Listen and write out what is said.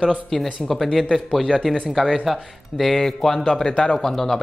Tienes 5 pendientes, pues ya tienes en cabeza de cuándo apretar o cuándo no apretar.